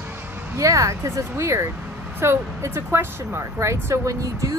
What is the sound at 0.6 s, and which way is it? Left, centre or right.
Speech, right.